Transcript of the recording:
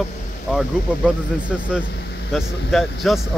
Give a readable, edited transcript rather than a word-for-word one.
Our group of brothers and sisters that just